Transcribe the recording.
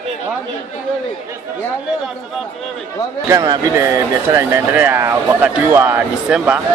Kulingana na vile biashara inaendelea wakati huu wa Disemba.